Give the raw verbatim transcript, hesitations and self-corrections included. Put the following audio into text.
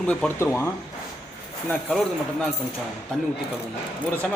போய் படுத்துருவான். நான் கழுவுறது மட்டும்தான் கொஞ்சம் தண்ணி ஊற்றி கழுவணும். ஒரு சமயம்.